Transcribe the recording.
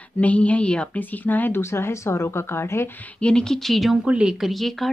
नहीं है, ये आपने सीखना है। दूसरा है सौरव का कार्ड है, यानी कि चीज़ों को लेकर ये कार्ड।